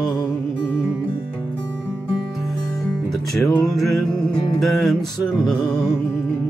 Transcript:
The children dance along.